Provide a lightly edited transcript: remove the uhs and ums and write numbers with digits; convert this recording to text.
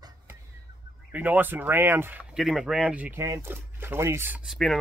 Be nice and round, get him as round as you can. So when he's spinning